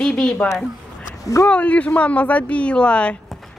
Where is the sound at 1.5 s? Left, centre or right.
Left.